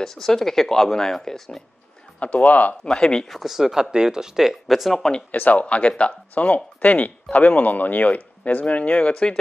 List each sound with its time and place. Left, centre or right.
0.0 s speech: centre
2.1 s speech: left
2.8 s speech: centre
3.3 s speech: centre
5.3 s speech: left